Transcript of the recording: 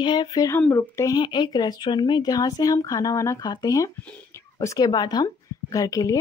है। फिर हम रुकते हैं एक रेस्टोरेंट में जहाँ से हम खाना वाना खाते हैं। उसके बाद हम घर के लिए।